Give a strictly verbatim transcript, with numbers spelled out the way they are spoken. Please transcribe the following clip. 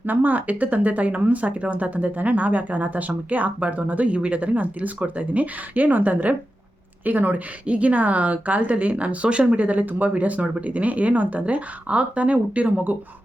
ನಮ್ಮ ಹೆತ್ತ ತಂದೆ ತಾಯಿ, ನಮ್ಮ ಸಾಕಿರುವಂಥ ತಂದೆ ತಾಯಿನ ನಾವು ಯಾಕೆ ಅನಾಥಾಶ್ರಮಕ್ಕೆ ಹಾಕ್ಬಾರ್ದು ಅನ್ನೋದು ಈ ವಿಡಿಯೋದಲ್ಲಿ ನಾನು ತಿಳಿಸ್ಕೊಡ್ತಾ ಇದ್ದೀನಿ. ಏನು ಅಂತಂದರೆ, ಈಗ ನೋಡಿ, ಈಗಿನ ಕಾಲದಲ್ಲಿ ನಾನು ಸೋಷಿಯಲ್ ಮೀಡ್ಯಾದಲ್ಲಿ ತುಂಬ ವೀಡಿಯೋಸ್ ನೋಡಿಬಿಟ್ಟಿದ್ದೀನಿ. ಏನು ಅಂತಂದರೆ, ಆಗ್ತಾನೆ ಹುಟ್ಟಿರೋ ಮಗು.